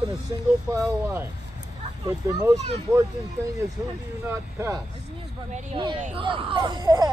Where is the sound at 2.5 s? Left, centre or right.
Right.